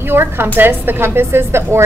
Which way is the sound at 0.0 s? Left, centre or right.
Right.